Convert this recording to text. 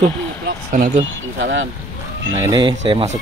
Tuh, sana tuh. Salam. Nah, ini saya masuk.